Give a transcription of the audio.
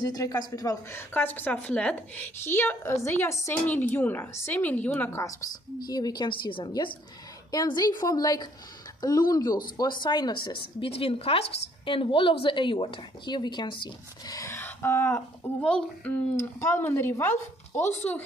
The tricuspid valve cusps are flat. Here they are semilunar cusps. Here we can see them, yes? And they form like lunules or sinuses between cusps and wall of the aorta. Here we can see. Pulmonary valve also